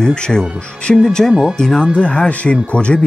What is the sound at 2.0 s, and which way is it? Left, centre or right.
Speech, left.